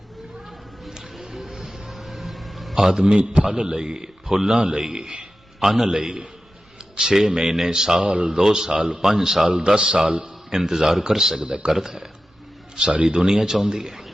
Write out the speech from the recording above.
آدمی پھل لئی، پھلاں لئی، ان لئی 6 مہینے، سال، 2 سال، 5 سال، 10 سال انتظار کر سکدا، کردا ہے۔ ساری دنیا چاہندی ہے۔